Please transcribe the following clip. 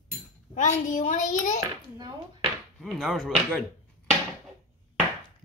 Ryan, do you want to eat it? No. That was really good.